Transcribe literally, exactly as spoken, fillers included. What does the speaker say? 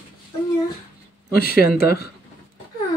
O nie. O świętach.